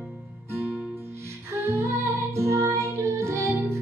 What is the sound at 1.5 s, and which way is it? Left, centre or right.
Music, right.